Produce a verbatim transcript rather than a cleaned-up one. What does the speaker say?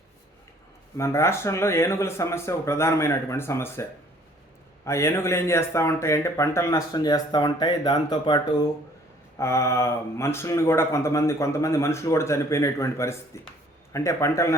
మన రాష్ట్రంలో ఏనుగుల సమస్య ఒక ప్రధానమైనటువంటి సమస్య. ఆ ఏనుగులు ఏం చేస్తూ ఉంటాయి అంటే పంటలు నష్టం చేస్తూ ఉంటాయి. దాంతోపాటు మనుషుల్ని కూడా కొంతమంది కొంతమంది మనుషులు కూడా చనిపోయినటువంటి పరిస్థితి. అంటే పంటలు.